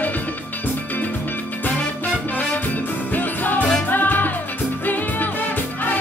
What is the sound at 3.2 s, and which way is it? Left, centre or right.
Music, left.